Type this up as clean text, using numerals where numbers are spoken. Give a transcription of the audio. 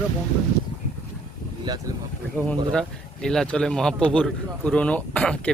দেখো বন্ধুরা, নীলাচলে মহাপ্রভুর পুরনো।